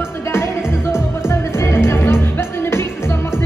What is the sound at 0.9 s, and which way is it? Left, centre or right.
Music, left.